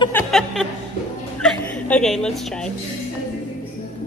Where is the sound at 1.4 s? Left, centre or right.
Centre.